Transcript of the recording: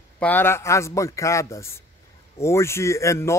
Para as bancadas. Hoje é